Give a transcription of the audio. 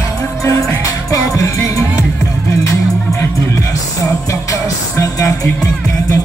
Babalik, babalik mula sa bakas ng aking pagkadama.